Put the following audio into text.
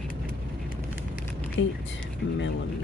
8 millimeters.